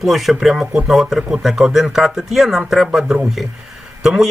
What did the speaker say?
Площу прямокутного трикутника один катет є, нам треба другий. Тому